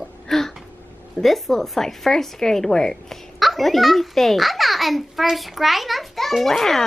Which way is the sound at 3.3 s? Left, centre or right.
Centre.